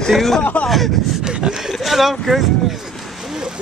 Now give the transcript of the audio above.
Dude. I love Chris.